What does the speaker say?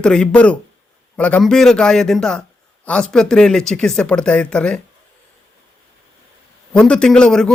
ಇಬ್ಬರು ಬಹಳ ಗಂಭೀರ ಗಾಯದಿಂದ ಆಸ್ಪತ್ರೆಯಲ್ಲಿ ಚಿಕಿತ್ಸೆ ಪಡ್ತಾ ಇರ್ತಾರೆ. ಒಂದು ತಿಂಗಳವರೆಗೂ.